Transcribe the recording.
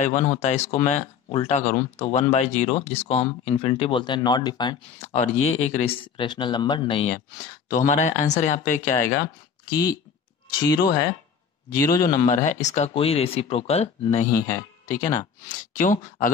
1 होता है, इसको मैं उल्टा करूं तो 1/0, जिसको हम इन्फिनिटी बोलते हैं, not defined, और ये एक रेशनल नंबर नहीं है। तो हमारा आंसर यहाँ पे क्या आएगा कि जीरो है, जीरो जो नंबर है इसका कोई रेसिप्रोकल नहीं है, ठीक है ना। क्यों? अगर